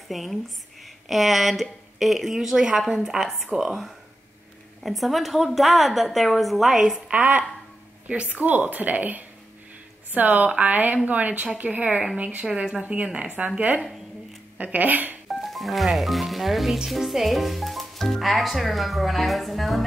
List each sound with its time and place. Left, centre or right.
0.1 s speech: centre
7.1 s a woman's voice: right
12.8 s speech: right
14.6 s a woman's voice: right
15.2 s speech: centre